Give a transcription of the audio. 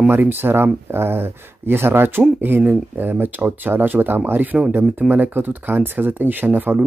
ተጨማሪም ስራም እየሰራችሁም ይሄንን መጫወት ትችላላችሁ። በጣም አሪፍ ነው። እንደምትመለከቱት ከ1 እስከ 9 ይሸነፋሉ።